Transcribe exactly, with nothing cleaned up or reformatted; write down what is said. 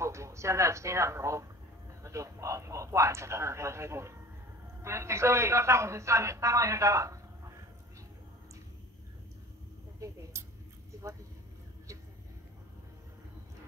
现在身上头就挂一下。请各位到上午去三三方形展览。这个。